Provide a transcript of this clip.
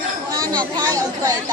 มาน่ะไทยเอาถ้วย